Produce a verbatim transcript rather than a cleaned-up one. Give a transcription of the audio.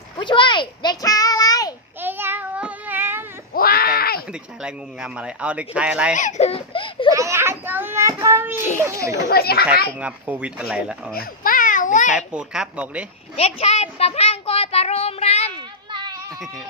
ผู้ช่วย เด็กชายอะไร เด็กชายอมน้ำว้าย เด็กชายอะไรงุมงำอะไร เอาเด็กชายอะไร เด็กเด็กชายคุมงำโควิดอะไรละเอา บ้าเว้ย เด็กชายปูดครับบอกดิ เด็กชายประพังกรประโรมรัน